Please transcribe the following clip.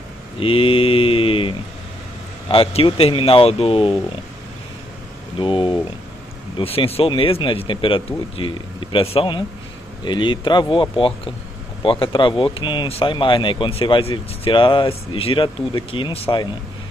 E aqui o terminal do sensor mesmo, né, de temperatura, de pressão, né? Ele travou a porca. A porca travou que não sai mais, né? E quando você vai tirar, gira tudo aqui e não sai, né?